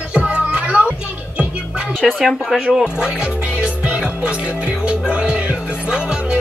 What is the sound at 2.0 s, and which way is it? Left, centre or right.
Speech, centre.